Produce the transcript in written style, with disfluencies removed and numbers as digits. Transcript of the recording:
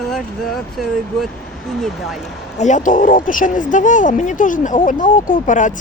Ждала, ждала целый год и не дали. А я того року ще не здавала, мені теж на око операцію.